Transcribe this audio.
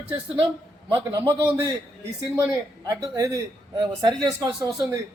చేస్తున్నాం. మాకు నమ్మకం ఉంది ఈ సినిమాని సరి చేసుకోవాల్సిన అవసరం ఉంది.